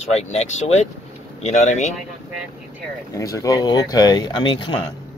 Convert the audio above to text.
Right next to it. You know what I mean? And he's like, oh, okay. I mean, come on.